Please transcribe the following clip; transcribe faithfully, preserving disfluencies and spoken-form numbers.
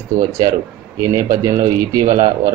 వచ్చారు. ఈ నేపథ్యంలో ఇటీవల.